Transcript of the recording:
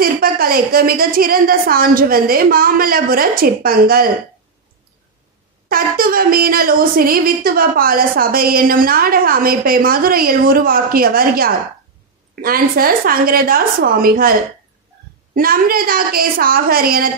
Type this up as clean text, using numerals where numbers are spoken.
சிற்பக்கலைக்கு மிகச்சிறந்த சான்று மாமல்லபுர சிற்பங்கள். தத்துவ மீனலோசினி வித்துவ பால சபை என்னும் நாடக அமைப்பை மதுரையில் உருவாக்கியவர் யார்? ஆன்சர் சங்கரதாஸ் சுவாமிகள். நம்ரதா கே சாகர் என